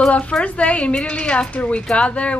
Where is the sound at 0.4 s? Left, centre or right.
Left.